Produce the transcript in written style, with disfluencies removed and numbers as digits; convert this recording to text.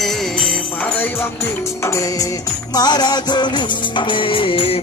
మా దైవం నిన్నే, మా రాజు నిన్నే.